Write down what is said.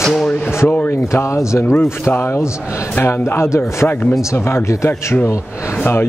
Flooring tiles and roof tiles and other fragments of architectural